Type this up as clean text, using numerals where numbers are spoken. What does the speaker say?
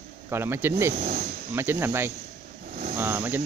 Gọi là máy chính đi, máy chính nằm đây, máy chính.